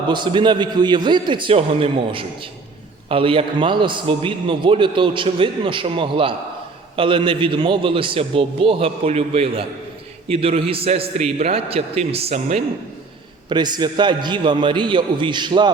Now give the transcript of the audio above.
Бо собі навіть уявити цього не можуть. Але як мала свобідну волю, то очевидно, що могла, але не відмовилася, бо Бога полюбила. І, дорогі сестри і браття, тим самим Пресвята Діва Марія увійшла.